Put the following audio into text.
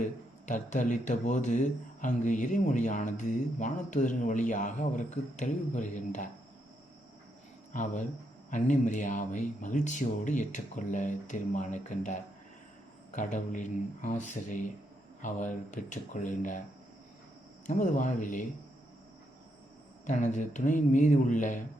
தத்தளித்த போது அங்கு இறைமொழியானது வானதூதர்கள் வழியாக அவருக்கு தெளிவு பெறுகின்றார். அவர் அன்னை மரியாவை மகிழ்ச்சியோடு ஏற்றுக்கொள்ள தீர்மானிக்கின்றார். கடவுளின் ஆசிரை அவர் பெற்றுக்கொள்கின்றார். நமது வாழ்விலே தனது துணையின் மீது உள்ள